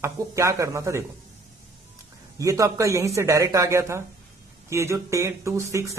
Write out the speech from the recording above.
आपको क्या करना था, देखो ये तो आपका यहीं से डायरेक्ट आ गया था कि ये जो 10 2 6।